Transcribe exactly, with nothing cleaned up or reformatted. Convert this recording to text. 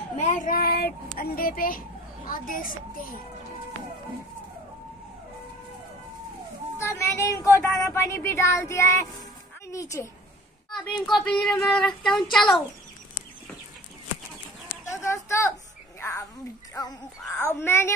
बैठ रहा है अंडे पे, आप देख सकते हैं। तो मैंने इनको दाना पानी भी डाल दिया है नीचे। अब इनको पिंजरे में रखता हूँ, चलो। तो दोस्तों मैंने।